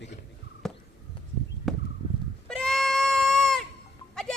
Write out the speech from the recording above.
Parade!